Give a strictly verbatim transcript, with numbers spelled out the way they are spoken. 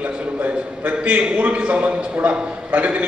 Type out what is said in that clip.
లక్షల రూపాయలు ఇచ్చినాం. ప్రతి ఊరికి సంబంధించి కూడా ప్రగతి.